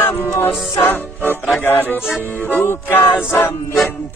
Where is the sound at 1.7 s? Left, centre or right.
Left.